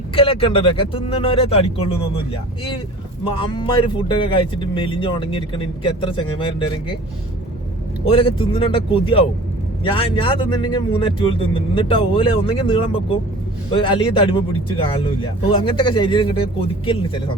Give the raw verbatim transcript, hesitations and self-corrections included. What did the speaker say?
തടിക്കലൊക്കെ ഉണ്ടല്ലോ, തിന്നണവരെ തടിക്കൊള്ളുന്നൊന്നുമില്ല. ഈ അമ്മാര് ഫുഡൊക്കെ കഴിച്ചിട്ട് മെലിഞ്ഞ് ഉണങ്ങിയിരിക്കണ എനിക്ക് എത്ര ചങ്ങന്മാരുണ്ട്. എനിക്ക് ഓലൊക്കെ തിന്നണ കൊതിയാവും. ഞാൻ ഞാൻ തിന്നിട്ടുണ്ടെങ്കിൽ മൂന്നറ്റോൽ തിന്നു. എന്നിട്ടാ ഓലെ ഒന്നെങ്കിൽ നീളം വെക്കും, അല്ലെങ്കിൽ തടിമ പിടിച്ച് കാണുന്നില്ല. ഓ, അങ്ങനത്തെ ഒക്കെ ശരീരം കിട്ടിയ കൊതിക്കലുണ്ട് ചില.